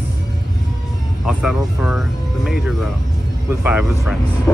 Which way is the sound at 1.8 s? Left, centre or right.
Centre.